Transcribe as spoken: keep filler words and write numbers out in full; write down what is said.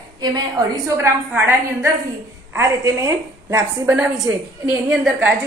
એ મેં અઢીસો ગ્રામ ફાડાની અંદરથી આ રીતે મેં લાપસી બનાવી છે અને એની અંદર કાજુ.